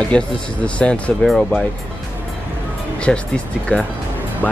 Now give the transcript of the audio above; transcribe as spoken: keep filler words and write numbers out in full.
I guess this is the San Severo bike. Cestistica.